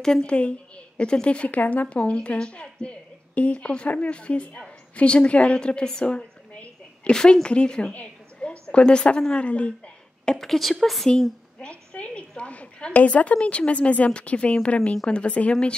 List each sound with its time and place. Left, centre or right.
0.0 s a woman's voice: centre
10.2 s a woman's voice: centre
11.6 s a woman's voice: left